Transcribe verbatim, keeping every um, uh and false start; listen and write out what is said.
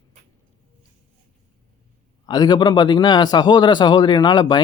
அதுக்கப்புறம் பார்த்திங்கன்னா சகோதர சகோதரியினால் பய.